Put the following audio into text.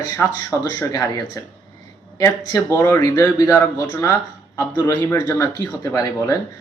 7 সদস্যকে হারিয়েছেন। এর চেয়ে বড় হৃদয় বিদারক ঘটনা আব্দুর রহিমের জন্য কি হতে পারে বলেন?